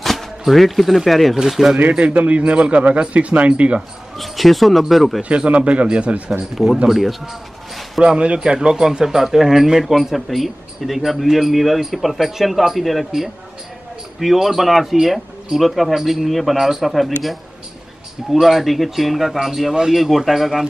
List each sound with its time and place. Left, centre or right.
0.0 s speech: centre
1.4 s speech: centre
2.1 s speech: right
4.2 s a man's voice: centre
5.3 s speech: right
6.5 s a man's voice: centre
8.0 s a man's voice: right; by 13.0 s centre
14.2 s a man's voice: centre